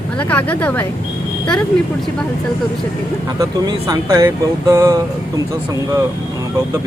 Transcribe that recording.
मला कागद हवा आहे, तरच मी पुढची हालचाल करू शकेल ना. आता तुम्ही सांगताय बौद्ध तुमचा संघ, बौद्ध.